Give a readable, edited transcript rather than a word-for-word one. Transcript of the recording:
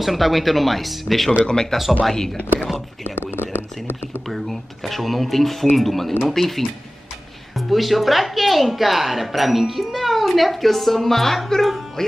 Você não tá aguentando mais? Deixa eu ver como é que tá a sua barriga. É óbvio que ele aguenta, né? Não sei nem por que que eu pergunto. O cachorro não tem fundo, mano. Ele não tem fim. Puxou pra quem, cara? Pra mim que não, né? Porque eu sou magro. Olha.